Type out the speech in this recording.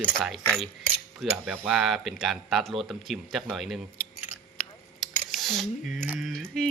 ขึ้นฉ่ายใส่ เพื่อแบบว่าเป็นการตัดรสน้ำจิ้มจักหน่อยหนึ่ง